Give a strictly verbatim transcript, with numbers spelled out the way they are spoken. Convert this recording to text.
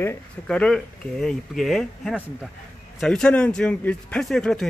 색깔을 이렇게 이쁘게 해놨습니다. 자, 이 차는 지금 팔 세 클라톤.